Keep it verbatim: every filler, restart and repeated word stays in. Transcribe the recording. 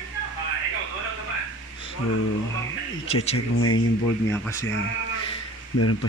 So, i-check ko ngayon yung board niya kasi meron pa.